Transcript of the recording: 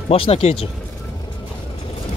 Машина KG.